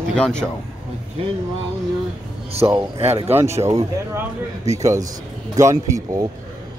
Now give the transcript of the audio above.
The gun show. So at a gun show, because gun people